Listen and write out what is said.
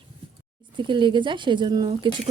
থেকে লেগে যায়, সেজন্য কিছু।